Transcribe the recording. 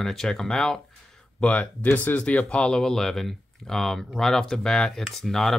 Going to check them out. But this is the Apollo 11. Right off the bat, it's not a